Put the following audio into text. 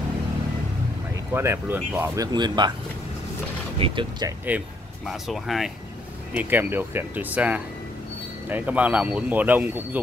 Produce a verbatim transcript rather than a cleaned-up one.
Máy quá đẹp luôn, vỏ viết nguyên bản, hình thức chạy êm. Mã số hai, đi kèm điều khiển từ xa. Đấy, các bác nào muốn mùa đông cũng dùng.